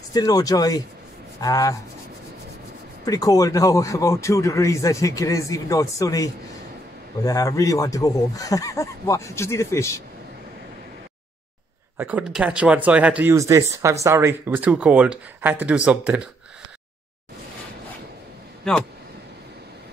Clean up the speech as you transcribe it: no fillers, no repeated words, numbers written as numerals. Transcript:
Still no joy. Pretty cold now, about 2 degrees I think it is, even though it's sunny. But I really want to go home. What? Just need a fish. I couldn't catch one, so I had to use this. I'm sorry, it was too cold. Had to do something. Now,